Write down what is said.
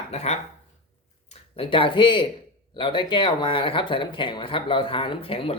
นะครับ หลังจากที่เราได้แก้วมานะครับ ใส่น้ำแข็งนะครับ เราทาน้ำแข็งหมด